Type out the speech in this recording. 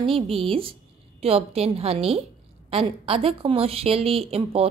Honey bees to obtain honey and other commercially important.